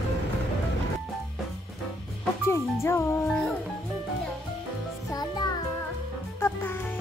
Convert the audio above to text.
Hope you enjoy. Bye bye.